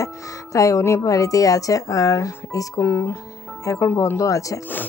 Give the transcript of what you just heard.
তাই উনি বাড়িতেই আছে, আর স্কুল এখন বন্ধ আছে।